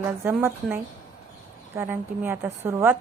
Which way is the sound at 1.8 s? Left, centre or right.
Centre.